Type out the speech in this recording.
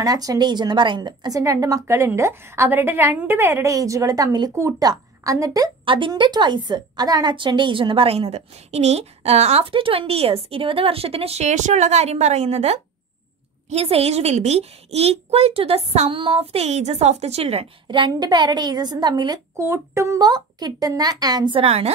അച്ഛന്റെ ഏജ് എന്ന് പറയുന്നത്. അച്ഛൻ രണ്ട് മക്കളുണ്ട്, അവരുടെ രണ്ട് പേരുടെ ഏജുകൾ തമ്മിൽ കൂട്ടുക, എന്നിട്ട് അതിന്റെ ട്വൈസ്, അതാണ് അച്ഛന്റെ ഏജ് എന്ന് പറയുന്നത്. ഇനി ആഫ്റ്റർ 20 ഇയേഴ്സ്, 20 വർഷത്തിന് ശേഷമുള്ള കാര്യം പറയുന്നത്, his age will be equal to the sum of the ages of the children. രണ്ട് പേരുടെ ഏജസും തമ്മിൽ കൂട്ടുമ്പോൾ കിട്ടുന്ന ആൻസർ ആണ്.